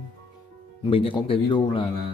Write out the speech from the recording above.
Mình đã có một cái video là.